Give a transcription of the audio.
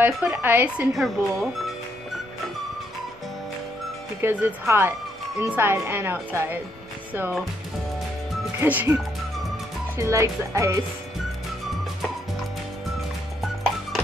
I put ice in her bowl because it's hot inside and outside. So, because she likes ice.